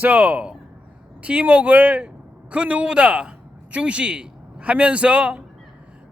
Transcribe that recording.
그래서 팀워크를 그 누구보다 중시하면서.